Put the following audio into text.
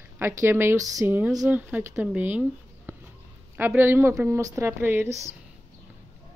Aqui é meio cinza, aqui também. Abre ali, amor, pra me mostrar pra eles.